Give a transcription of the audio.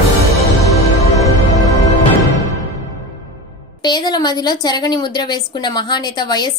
పేదల మదిలో చెరగని ముద్ర వేసుకున్న మహానేత వైఎస్.